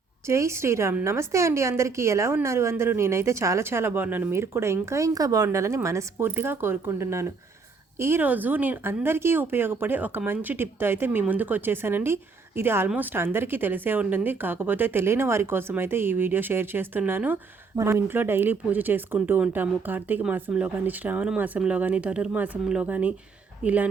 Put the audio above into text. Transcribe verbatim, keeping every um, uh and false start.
జై శ్రీరామ్. నమస్తే అండి అందరికీ. ఎలా ఉన్నారు అందరూ? నేనైతే చాలా చాలా బాగున్నాను. మీరు కూడా ఇంకా ఇంకా బాగుండాలని మనస్ఫూర్తిగా కోరుకుంటున్నాను. ఈరోజు నేను అందరికీ ఉపయోగపడే ఒక మంచి టిప్తో అయితే మీ ముందుకు వచ్చేసానండి. ఇది ఆల్మోస్ట్ అందరికీ తెలిసే ఉంటుంది, కాకపోతే తెలియని వారి కోసం అయితే ఈ వీడియో షేర్ చేస్తున్నాను. మనం ఇంట్లో డైలీ పూజ చేసుకుంటూ ఉంటాము. కార్తీక మాసంలో కానీ, శ్రావణ మాసంలో కానీ, ధనుర్మాసంలో కానీ ఇలాంటి.